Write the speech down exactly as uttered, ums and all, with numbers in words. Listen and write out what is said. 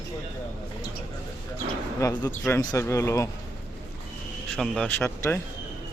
Rajdoot prime survey হলো সন্ধ্যা সাতটায়।